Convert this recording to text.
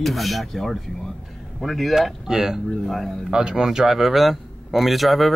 In my backyard if you want. Want to do that? Yeah. I really want to do that. Want to drive over then? Want me to drive over?